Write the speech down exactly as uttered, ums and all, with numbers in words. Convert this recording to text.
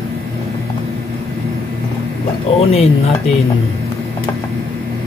Baunin natin.